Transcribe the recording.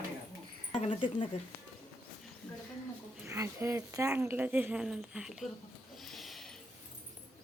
अगं, तिथनं कर. अगं, चांगलं दिसेना झालं.